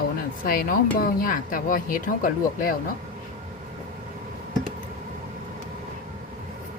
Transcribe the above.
นั่นใส่เนาะบ่ยากแต่ว่าเห็ดเฮาก็ลวกแล้วเนาะ